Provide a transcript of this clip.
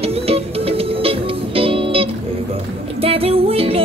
Daddy.